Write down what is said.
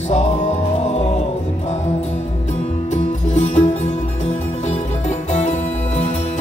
All than mine.